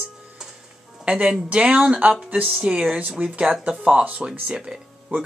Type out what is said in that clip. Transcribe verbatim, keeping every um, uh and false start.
And then down up the stairs, we've got the fossil exhibit. We're